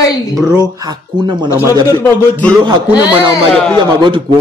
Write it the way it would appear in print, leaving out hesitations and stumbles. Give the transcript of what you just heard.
Bro, hakuna mwanaume Tunapiga tu magoti. Bro, hakuna mwanaume hajapiga magoti.